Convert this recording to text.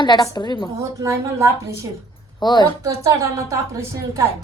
म्हणला डॉक्टर मग? होत नाही म्हणलं ऑपरेशन. होय. रक्त चढाना तर ऑपरेशन काय?